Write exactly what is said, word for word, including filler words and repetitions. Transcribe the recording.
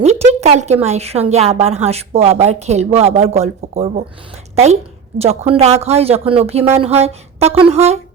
ঠিক কালকে মায়ের সঙ্গে আবার হাসবো, আবার খেলবো, আবার গল্প করব। তাই যখন রাগ হয়, যখন অভিমান হয়, তখন হয়।